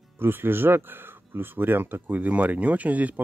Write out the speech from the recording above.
Плюс лежак, плюс вариант такой дымари не очень здесь.